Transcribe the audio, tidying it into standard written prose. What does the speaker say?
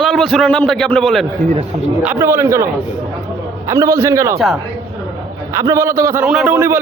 দালাল বলছেন, ওনার নামটা কি আপনি বলেন? আপনি বলেন কেন? আপনি বলছেন কেন? আপনি বলো তো কথা, ওনাটা উনি।